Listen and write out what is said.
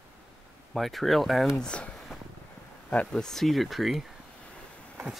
My trail ends at the cedar tree. It's